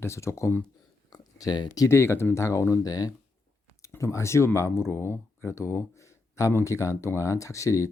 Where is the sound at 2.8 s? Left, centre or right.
Left.